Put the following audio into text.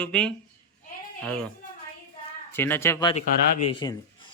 చూపి. అగో చిన్న చపాతి ఖరాబ్ చేసింది.